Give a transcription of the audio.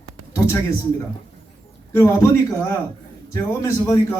도착했습니다. 그리고 와보니까 제가 오면서 보니까.